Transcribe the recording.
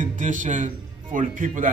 In addition, for the people that